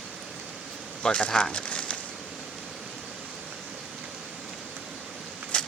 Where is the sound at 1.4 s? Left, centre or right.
Left.